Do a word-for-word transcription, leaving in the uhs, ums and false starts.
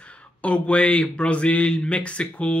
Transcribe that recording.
Uruguay, Brazil, Mexico.